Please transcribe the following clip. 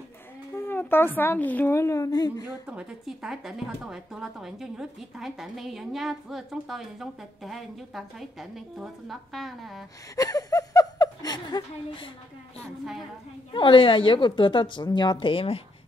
Tau xav luag los ne. Ua li yuav kuv tuag tau tsim nyog them mas.